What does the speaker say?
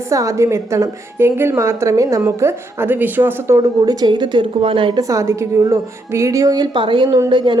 ആദ്യം എത്തണം. എങ്കിൽ മാത്രമേ നമുക്ക് അത് വിശ്വാസത്തോടു കൂടി ചെയ്തു തീർക്കുവാനായിട്ട് സാധിക്കുകയുള്ളൂ. വീഡിയോയിൽ പറയുന്നുണ്ട് ഞാൻ.